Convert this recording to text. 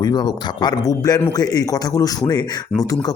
অভিভাবক থাকুক। আর বুবলাইয়ের মুখে এই কথাগুলো শুনে নতুন কাকু।